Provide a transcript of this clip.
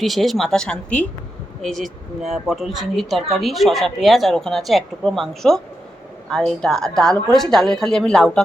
শেষ, মাথা শান্তি। এই যে পটল চিংড়ির তরকারি, শসা পেঁয়াজ, আর ওখানে আছে এক টুকরো মাংস। আর এই ডাল করেছি, ডালের খালি আমি লাউটা।